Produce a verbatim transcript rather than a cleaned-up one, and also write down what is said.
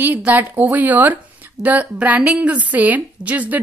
That over here the branding is same, just the